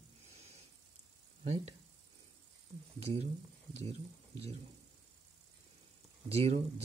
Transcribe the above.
Right? 0 0 0 0.